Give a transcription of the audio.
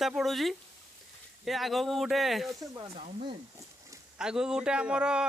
ପଡୁଛି। ଏ ଆଗକୁ ଗୋଟେ ଆମର।